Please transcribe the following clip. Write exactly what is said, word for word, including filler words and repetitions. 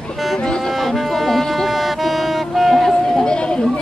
じゅうじかん煮込んだミートソース、お箸で食べられる。